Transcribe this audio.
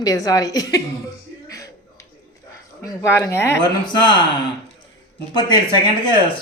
முடியாது, சாரி. நீங்கள் பாருங்க. 1 நிமிஷம் 37 செகண்டுக்கு.